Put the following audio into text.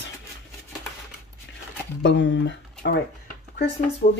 Boom. All right. Christmas will